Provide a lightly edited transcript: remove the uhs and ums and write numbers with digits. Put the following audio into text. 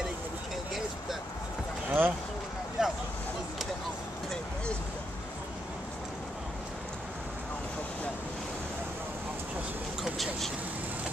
Niggas playing games with that. Huh? Niggas playing games with that. I don't fuck with that. I don't trust with no coach that shit.